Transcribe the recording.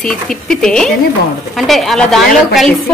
తిప్పితే బాగుంటుంది. అంటే అలా దానిలో కలిసి.